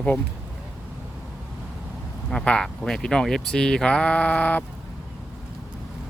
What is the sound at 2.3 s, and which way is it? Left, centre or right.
Speech, centre.